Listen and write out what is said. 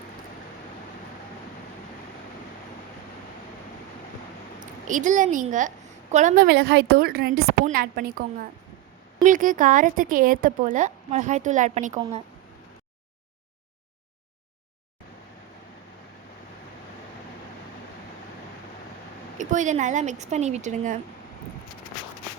இதில் நீங்கள் குழம்பு மிளகாய்த்தூள் 2 ஸ்பூன் ஆட் பண்ணிக்கோங்க. உங்களுக்கு காரத்துக்கு ஏற்ற போல் மிளகாய்த்தூள் ஆட் பண்ணிக்கோங்க. இப்போ இதை நல்லா மிக்ஸ் பண்ணி விட்டுடுங்க.